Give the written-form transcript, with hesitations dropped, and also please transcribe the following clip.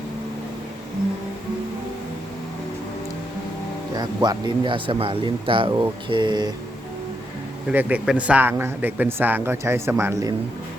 ยากวาดลิ้นยาสมานลิ้นตาโอเค เรียกเด็กเป็นซางนะเด็กเป็นซางก็ใช้สมานลิ้น